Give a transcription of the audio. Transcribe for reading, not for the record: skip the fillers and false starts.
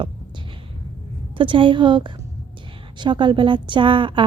তো যাই হোক, সকালবেলা চা।